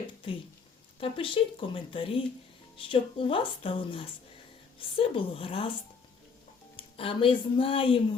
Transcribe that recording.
Пекти. Та пишіть коментарі, щоб у вас та у нас все було гаразд. А ми знаємо.